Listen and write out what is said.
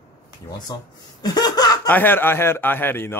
You want some? I had enough.